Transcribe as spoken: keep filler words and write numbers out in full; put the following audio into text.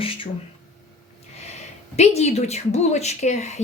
Підійдуть булочки.